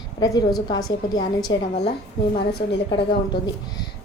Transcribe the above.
ప్రతిరోజు కాసేపు ధ్యానం చేయడం వల్ల మీ మనసు నిలకడగా ఉంటుంది.